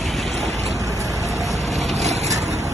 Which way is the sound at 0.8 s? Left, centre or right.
Right.